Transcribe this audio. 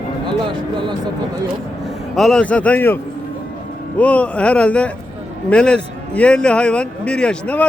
Allah'a şükür, Allah satan da yok. Alan satan yok. Bu herhalde melez yerli hayvan, 1 yaşında var.